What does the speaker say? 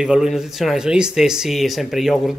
I valori nutrizionali sono gli stessi, sempre yogurt.